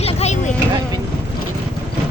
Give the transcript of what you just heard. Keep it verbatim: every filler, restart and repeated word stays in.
Highway.